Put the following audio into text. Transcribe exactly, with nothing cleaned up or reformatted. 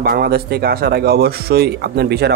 বাংলাদেশ থেকে আসার আগে অবশ্যই আপনার ভিসাটা।